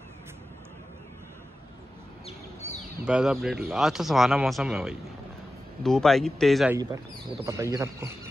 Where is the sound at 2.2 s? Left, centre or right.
Left.